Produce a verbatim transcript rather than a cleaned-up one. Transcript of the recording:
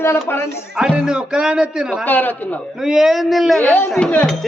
పడండి. అంటే నువ్వు ఒక్కదానే తిన్నా? ఒక్కదానే తిన్నావు. నువ్వేం తినలేదు? ఏం తినలేదు.